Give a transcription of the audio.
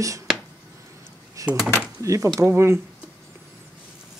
Все. И попробуем.